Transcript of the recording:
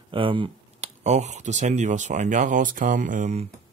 Auch das Handy, was vor einem Jahr rauskam.